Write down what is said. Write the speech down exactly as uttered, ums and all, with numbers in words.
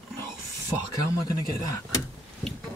Oh fuck, how am I gonna get that?